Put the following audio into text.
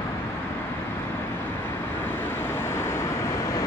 (no speech)